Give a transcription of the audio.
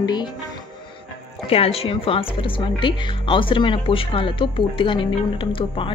D, calcium, phosphorus వంటి అవసరమైన పోషకాలతో పూర్తిగా నిండి ఉండటంతో పాటు.